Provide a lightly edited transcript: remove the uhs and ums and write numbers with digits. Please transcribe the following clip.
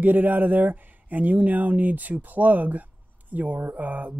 Get it out of there, and you now need to plug your